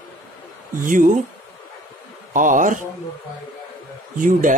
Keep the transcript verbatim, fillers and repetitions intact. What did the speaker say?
U R U.